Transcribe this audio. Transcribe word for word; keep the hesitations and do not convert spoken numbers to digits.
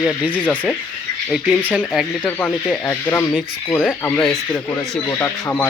Disease আছে, এই Timsen এক লিটার পানিতে এক গ্রাম মিক্স করে আমরা স্প্রে করেছি গোটা খামার।